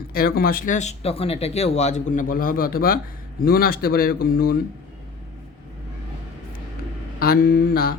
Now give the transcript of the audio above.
এরকম আসলে তখন এটাকে ওয়াজিব গুন্না বলা হবে। অথবা নুন আসতে পারে এরকম নুন, আন্না।